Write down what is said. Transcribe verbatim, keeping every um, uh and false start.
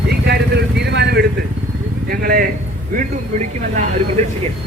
ഈ കാര്യത്തിൽ ഒരു തീരുമാനമെടുത്ത് ഞങ്ങളെ വീണ്ടും വിളിക്കുമെന്ന ഒരു പ്രതീക്ഷയ്ക്ക്.